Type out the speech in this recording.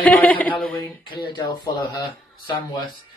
Guys, happy Halloween. Kelly Odell, follow her. Sam West.